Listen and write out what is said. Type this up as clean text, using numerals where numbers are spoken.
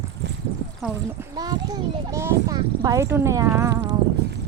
అవును, బయట ఉన్నాయా? అవును.